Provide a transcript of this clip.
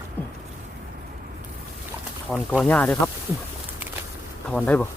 ถอนกอหญ้าด้วยครับ ถอนได้บ่